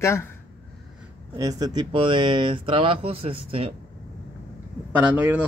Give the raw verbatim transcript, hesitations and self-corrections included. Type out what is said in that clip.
Este tipo de trabajos, este, para no irnos.